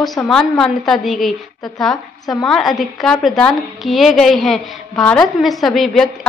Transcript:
समान मान्यता दी गई तथा समान अधिकार प्रदान किए गए हैं। भारत में सभी व्यक्ति।